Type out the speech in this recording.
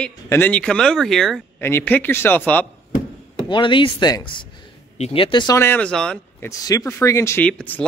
And then you come over here and you pick yourself up one of these things. You can get this on Amazon. It's super freaking cheap. It's